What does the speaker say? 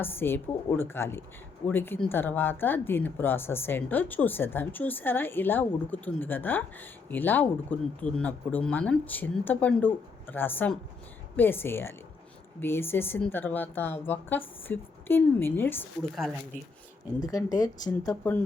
సేపు ఉడకాలి. ఉడికిన తర్వాత దీని ప్రాసెస్ ఏంటో చూసేద్దాం. చూసారా, ఇలా ఉడుకుతుంది కదా. ఇలా ఉడుకుతున్నప్పుడు మనం చింతపండు రసం వేసేయాలి. వేసేసిన తర్వాత ఒక 15 మినిట్స్ ఉడకాలండి. ఎందుకంటే చింతపండు.